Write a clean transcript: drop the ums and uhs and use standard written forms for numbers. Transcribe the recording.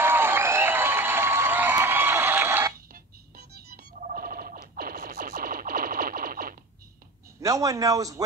No one knows where.